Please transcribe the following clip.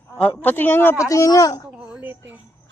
Ah, patingin nga, patingin nga. Kung uulitin.